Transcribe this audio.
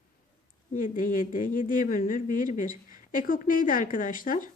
7, 7, 7'ye bölünür 1, 1. Ekok neydi arkadaşlar?